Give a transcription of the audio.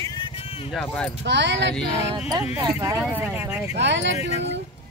जा, bye. Bye Laddu. Bye bye bye Laddu.